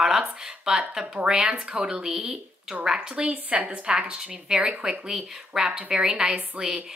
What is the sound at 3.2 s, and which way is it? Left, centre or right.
A woman's voice, right.